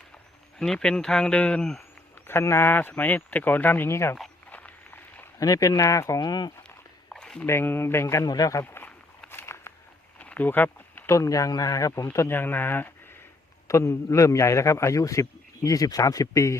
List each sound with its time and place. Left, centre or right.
0.6 s speech: centre
2.1 s speech: left
5.4 s speech: left
6.2 s speech: left
7.1 s walk: centre
7.4 s a man's voice: left
8.2 s speech: left
8.6 s a sound: left
10.2 s a sound: centre
11.0 s speech: left
12.3 s speech: left
13.7 s a man's voice: left